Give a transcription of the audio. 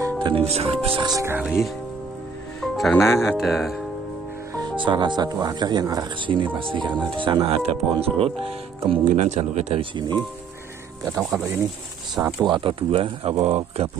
Dan ini sangat besar sekali karena ada salah satu akar yang arah ke sini pasti, karena di sana ada pohon serut, kemungkinan jalurnya dari sini. Gak tahu kalau ini satu atau dua apa gabungan.